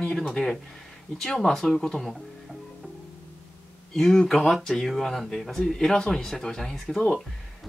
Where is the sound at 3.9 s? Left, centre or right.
Centre.